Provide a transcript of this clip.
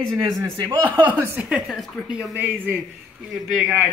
Isn't the same. Oh, that's pretty amazing. Give me a big high.